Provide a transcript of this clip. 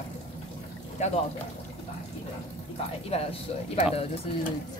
加多少水？100的水，100的就是。